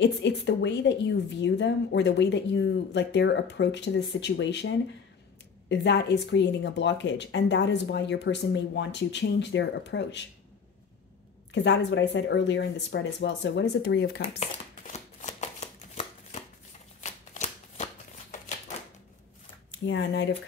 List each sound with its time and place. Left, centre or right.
0.0 s a woman's voice: left
11.5 s a woman's voice: left
14.4 s shuffling cards: left
19.8 s a woman's voice: left